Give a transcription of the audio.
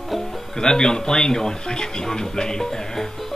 Because I'd be on the plane going, if I could be on the plane.